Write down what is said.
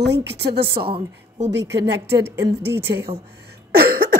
Link to the song will be connected in the detail.